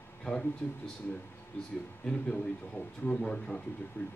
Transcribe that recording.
Cognitive dissonance is the inability to hold two or more contradictory